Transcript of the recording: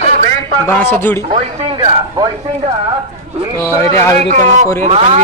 ବାଁସ ଝୁଡ଼ି। ତ ଏଇଠି ଆଳୁ ଦୋକାନ, ପରିବା ଦୋକାନ ବି।